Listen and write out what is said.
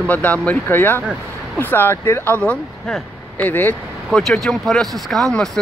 Madame Marika'ya. Bu saatleri alın. Evet. Kocacığım parasız kalmasın.